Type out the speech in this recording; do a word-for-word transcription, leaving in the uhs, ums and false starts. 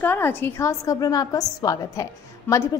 नमस्कार, आज की खास खबरों में आपका स्वागत है। मध्य।